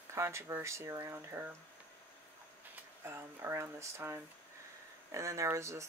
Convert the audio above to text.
Controversy around her around this time. And then there was this